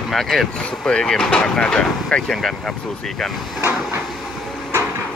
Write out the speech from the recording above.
Mark 8 Super XM ครับน่าจะใกล้เคียงกันครับสูสีกัน